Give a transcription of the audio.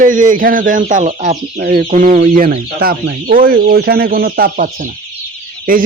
এই যে এখানে দেন তাল কোনো ইয়ে নাই, তাপ নাই, ওইখানে কোনো তাপ পাচ্ছে না। এই।